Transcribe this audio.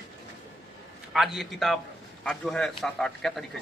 आज ये किताब, आज जो है 7-8 क्या तारीख है?